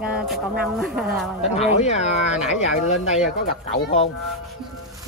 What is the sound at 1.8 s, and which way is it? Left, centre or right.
Speech, left.